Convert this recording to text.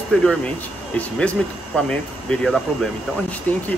Posteriormente, esse mesmo equipamento viria a dar problema. Então a gente tem que